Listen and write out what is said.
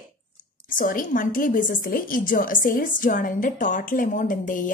Sorry, monthly ബേസിസിൽ ഈ sales ജേർണലിന്റെ total amount എന്ത് ചെയ്യുക?